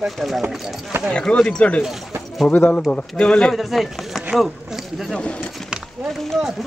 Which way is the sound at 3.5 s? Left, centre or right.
Centre.